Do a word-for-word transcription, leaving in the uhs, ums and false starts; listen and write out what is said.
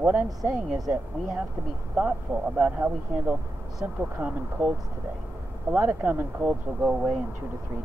What I'm saying is that we have to be thoughtful about how we handle simple common colds today. A lot of common colds will go away in two to three